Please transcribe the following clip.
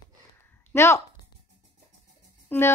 No. No.